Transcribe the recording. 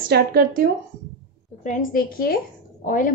Start करती हूँ। तो फ्रेंड्स देखिए, ऑयल।